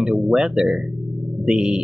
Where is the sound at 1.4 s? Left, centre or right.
Right.